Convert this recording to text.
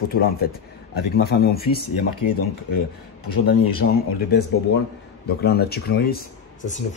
Photo là en fait, avec ma femme et mon fils, il y a marqué donc pour Jean-Daniel et Jean, all the best Bob Wall. Donc là on a Chuck Norris, ça c'est une